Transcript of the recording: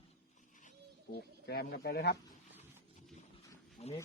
ปลูกแซมกันไปเลยครับ อันนี้